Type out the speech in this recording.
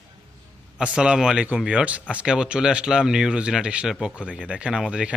আসসালামু আলাইকুম ভিউয়ার্স, আজকে আবার চলে আসলাম নিউ রোজিনা টেক্সটাইলের পক্ষ থেকে। দেখেন আমাদের এখানে।